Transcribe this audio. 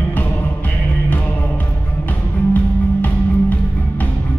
(no speech)